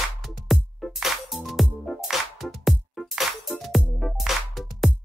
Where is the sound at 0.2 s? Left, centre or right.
Centre.